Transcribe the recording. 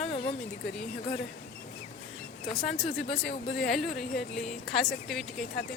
અમે મમ્મી દીકરી ઘરે. તો સાંજ સુધી બસ એવું બધું હેલું રહી, એટલે ખાસ એક્ટિવિટી કંઈ થતી.